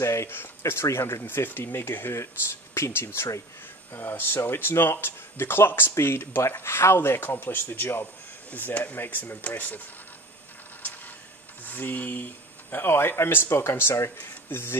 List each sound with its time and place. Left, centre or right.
0.0 s a sound: left
0.6 s speech: left
1.2 s speech: left
3.2 s speech: left
3.9 s speech: left
11.6 s a sound: left
12.7 s speech: left